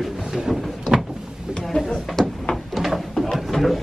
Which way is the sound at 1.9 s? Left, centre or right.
Centre.